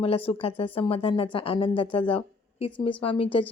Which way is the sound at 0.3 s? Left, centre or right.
Left.